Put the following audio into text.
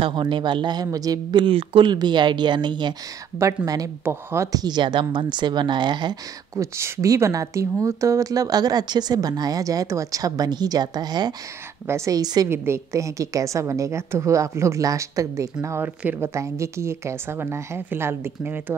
होने वाला है, मुझे बिल्कुल भी आइडिया नहीं है, बट मैंने बहुत ही ज़्यादा मन से बनाया है। कुछ भी बनाती हूँ तो मतलब अगर अच्छे से बनाया जाए तो अच्छा बन ही जाता है। वैसे इसे भी देखते हैं कि कैसा बनेगा, तो आप लोग लास्ट तक देखना और फिर बताएंगे कि ये कैसा बना है। फ़िलहाल दिखने में तो।